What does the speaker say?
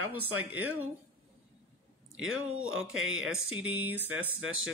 I was like, ew. Ew, okay, STDs, that's just.